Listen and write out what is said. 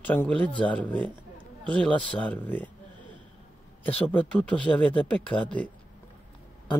Tranquillizzarvi, rilassarvi e soprattutto se avete peccati.